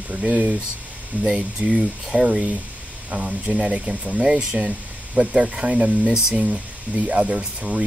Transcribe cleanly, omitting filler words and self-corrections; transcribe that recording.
Reproduce. They do carry genetic information, but they're kind of missing the other three.